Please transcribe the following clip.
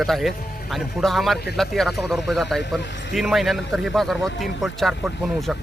आहे आणि पुढं हा मार्केटला 13-14 रुपये जात आहे, पण 3 महिन्यानंतर हे बाजारभाव 3 पट 4 पट पण होऊ शकतात.